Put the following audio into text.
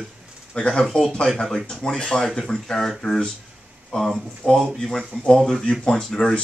Like I have Holdtight had like 25 different characters. All you went from all their viewpoints in a very